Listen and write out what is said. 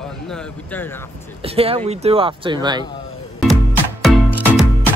Oh no, we don't have to. Do we? Yeah, we do have to, mate.